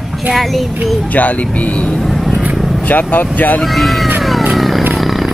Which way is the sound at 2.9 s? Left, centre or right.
Left.